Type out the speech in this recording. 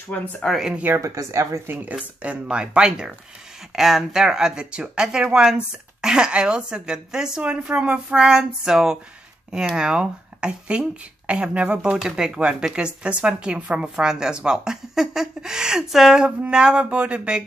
Ones are in here because everything is in my binder. And there are the two other ones. I also got this one from a friend. So, you know, I think I have never bought a big one because this one came from a friend as well. So I have never bought a big